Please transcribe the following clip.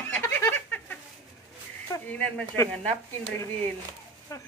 Ingnan man siya nga napkin reveal.